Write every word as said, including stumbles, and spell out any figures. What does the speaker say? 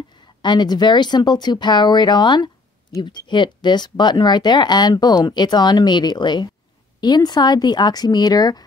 And it's very simple to power it on. You hit this button right there and boom, it's on immediately. Inside the oximeter,